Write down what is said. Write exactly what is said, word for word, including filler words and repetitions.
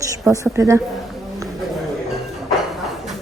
Pas oppi det.